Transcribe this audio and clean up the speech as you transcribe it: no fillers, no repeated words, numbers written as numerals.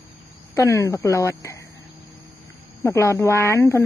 ต้นบักหลอด บักหลอดหวานเพิ่น